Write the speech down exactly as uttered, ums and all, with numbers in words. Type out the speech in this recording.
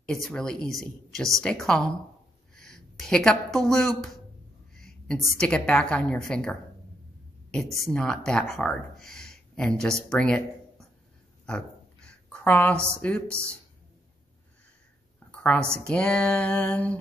It's really easy. Just stay calm, pick up the loop, and stick it back on your finger. It's not that hard. And just bring it across, oops, across again.